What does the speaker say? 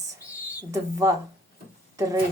Два, три.